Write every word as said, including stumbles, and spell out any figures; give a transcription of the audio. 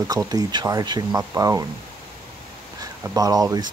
Difficulty charging my phone. I bought all these.